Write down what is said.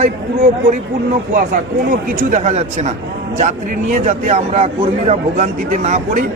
পুরো পরিপূর্ণ কুয়াশা, কোনো কিছু দেখা যাচ্ছে না। যাত্রী নিয়ে যাতে আমরা কর্মীরা ভোগান্তিতে না পড়ি।